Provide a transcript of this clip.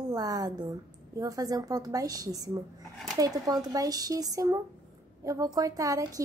Lado. E vou fazer um ponto baixíssimo. Feito o ponto baixíssimo, eu vou cortar aqui.